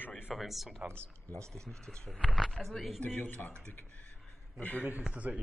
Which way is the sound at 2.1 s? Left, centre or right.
Centre.